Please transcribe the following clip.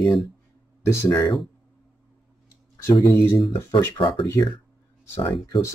In this scenario. So we're going to be using the first property here, sine, cosine.